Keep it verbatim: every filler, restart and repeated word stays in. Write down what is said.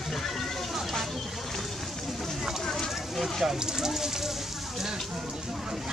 ចៃ។